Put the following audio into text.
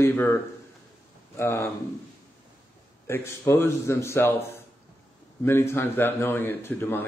Believer exposes himself many times without knowing it to demonic.